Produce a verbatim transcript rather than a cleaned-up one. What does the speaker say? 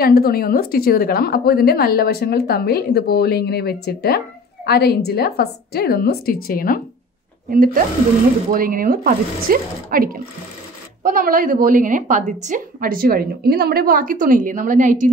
രണ്ട് തുണിയൊന്ന് സ്റ്റിച്ച് ചെയ്തെടുക്കണം. അപ്പോൾ ഇതിന്റെ നല്ല വശങ്ങൾ തമ്മിൽ ഇതുപോലെ ഇങ്ങനെ വെച്ചിട്ട് അര ഇഞ്ചിൽ ഫസ്റ്റ് ഇതൊന്ന് സ്റ്റിച്ച് ചെയ്യണം. എന്നിട്ട് ഇതൊന്ന് ഇതുപോലെ ഇങ്ങനെ ഒന്ന് പതിച്ച് അടിക്കണം. അപ്പോൾ നമ്മൾ ഇതുപോലെ ഇങ്ങനെ പതിച്ച് അടിച്ചു കഴിഞ്ഞു. ഇനി നമ്മുടെ ബാക്കി തുണിയില്ലേ, നമ്മൾ നൈറ്റി.